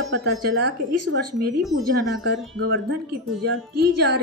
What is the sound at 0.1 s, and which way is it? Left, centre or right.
Speech, right.